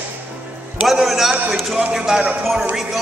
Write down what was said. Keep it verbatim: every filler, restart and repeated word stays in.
Whether or not we talk about a Puerto Rico